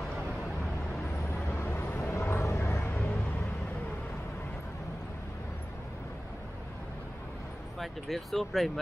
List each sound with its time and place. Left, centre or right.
1.6 s vehicle: left
2.9 s vehicle: left
7.8 s speech: centre